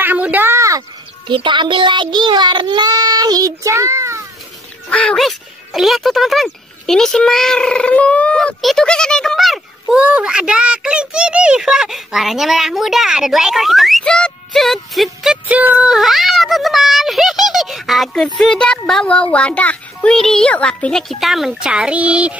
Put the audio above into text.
Muda. Kita ambil lagi warna hijau. Wow guys, lihat tuh teman-teman. Ini si marmut. Itu guys ada yang kembar. Ada kelinci nih. Wah, warnanya merah muda. Ada dua ekor kita. Cut, cut, cut, cut, cut. Halo teman-teman. Aku sudah bawa wadah. Widih, yuk waktunya kita mencari.